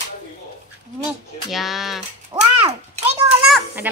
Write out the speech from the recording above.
Ini. Ya. Wow, tengok. Ada.